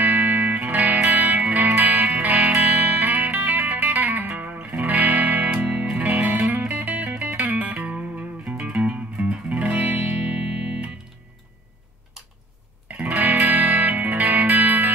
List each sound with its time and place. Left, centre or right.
0.0 s music: right
12.8 s music: right